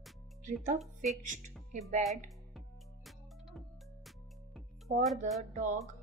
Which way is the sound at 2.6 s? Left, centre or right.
Centre.